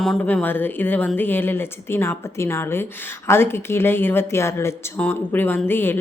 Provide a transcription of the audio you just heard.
அமௌண்ட்டுமே வருது. இதில் வந்து 7,44,000, அதுக்கு கீழே 26 லட்சம், இப்படி வந்து.